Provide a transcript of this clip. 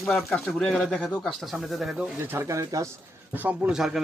একবার কাজটা ঘুরে গেলে দেখা দাও, কাজটা সামনে দেখা দাও যে ঝাড়খানের কাজ, সম্পূর্ণ ঝাড়খানের।